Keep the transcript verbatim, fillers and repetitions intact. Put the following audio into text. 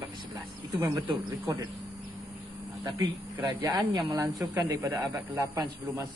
Kesebelas. Itu memang betul, recorded. Ha, tapi kerajaan yang melangsungkan daripada abad kelapan sebelum Masihi.